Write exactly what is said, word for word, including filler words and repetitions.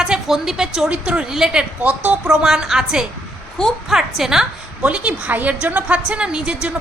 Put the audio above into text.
কাছে ফন্দীপের চরিত্র রিলেটেড কত প্রমাণ আছে। খুব ফাটছে না? বলি কি, ভাইয়ের জন্য ফাটছে না নিজের জন্য?